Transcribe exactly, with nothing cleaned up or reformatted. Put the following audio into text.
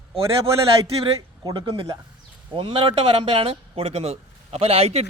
ഒരേപോലെ ലൈറ്റ് ഇവർ കൊടുക്കുന്നില്ല, ഒന്നരവട്ട വരമ്പിലാണ് കൊടുക്കുന്നത്. അപ്പോൾ ലൈറ്റ് ഇട്ട്.